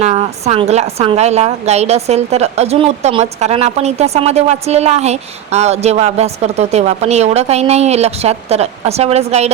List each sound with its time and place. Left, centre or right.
0.0 s a woman's voice: right